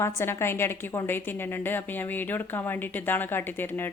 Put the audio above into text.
അച്ഛനൊക്കെ അതിന്റെ ഇടയ്ക്ക് കൊണ്ടുപോയി തിന്നുന്നുണ്ട്. അപ്പോൾ ഞാൻ വീഡിയോ എടുക്കാൻ വേണ്ടിയിട്ട് ഇതാണ് കാട്ടിത്തരുന്നത്.